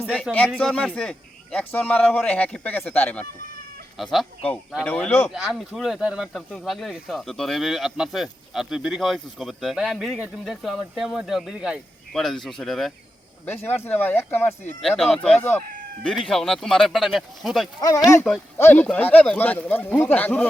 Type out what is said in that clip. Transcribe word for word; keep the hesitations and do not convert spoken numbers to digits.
এক চর মারছে, এক চর মারার পরে হ্যাঁ খেপে গেছে তারে মারতো। আচ্ছা। কও এটা হইলো? আমি ছুড়ে তার মারতাম, তুমি পাগল হয়ে গেছো। তো তোর এই আত মারছে আর তুই বিড়ি খাওয়াইছিস কবে তে? ভাই আমি বিড়ি খাই, তুমি দেখছো আমার টেমো দেও বিড়ি খাই। কয়টা দিছস সেটা রে? বেশি মারছি না ভাই, একটা মারছি। একটা মারছস? বেয়াদব। বিড়ি খাও না তোমার পেটা নে হুতাই। এই ভাই, এই, এই ভাই, এই ভাই, মার, মার, মার। হুতাই।